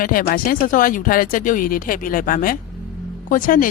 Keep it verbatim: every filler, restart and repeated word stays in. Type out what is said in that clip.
ထည့်ပါရှင်။စောစောကယူထားတဲ့ကြက်ပြုတ်ရည်တွေထည့်ပေးလိုက်ပါမယ်။ကိုချက်နေ။